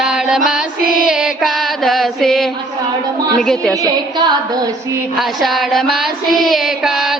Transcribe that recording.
आषाढ मासी एकादशी. मी घेते असं. एकादशी. आषाढ मासी.